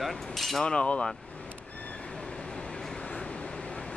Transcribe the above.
Done? No, hold on.